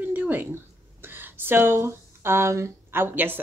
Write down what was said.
Been doing? So, yes,